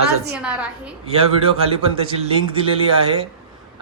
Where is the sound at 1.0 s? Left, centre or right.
Centre.